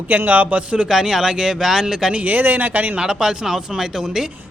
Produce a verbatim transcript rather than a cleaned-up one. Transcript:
ముఖ్యంగా బస్సులు కానీ అలాగే వ్యాన్లు కానీ ఏదైనా కానీ నడపాల్సిన అవసరం అయితే ఉంది.